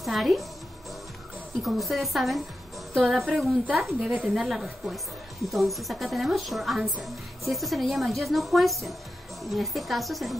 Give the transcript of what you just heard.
Study. Y como ustedes saben, toda pregunta debe tener la respuesta. Entonces acá tenemos short answer. Si esto se le llama yes no question, en este caso se le